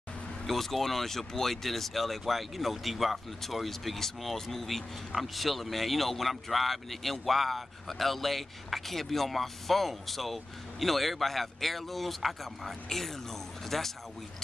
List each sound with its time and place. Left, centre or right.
0.5 s speech: centre